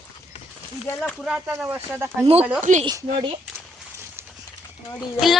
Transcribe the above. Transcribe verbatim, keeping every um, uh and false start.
ಇದೆಲ್ಲ ಪುರಾತನ ವರ್ಷದ ಕಲ್ಲುಗಳು. ಮುಕ್ಲಿ. ನೋಡಿ ನೋಡಿ. ಇಲ್ಲಿ.